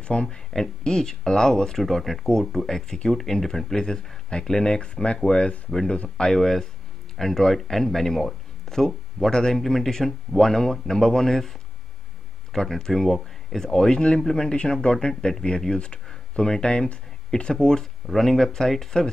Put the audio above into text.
And each allow us to .NET code to execute in different places like Linux, macOS, Windows, iOS, Android, and many more. So what are the implementation? Number one is .NET Framework is original implementation of .NET that we have used so many times. It supports running website, service.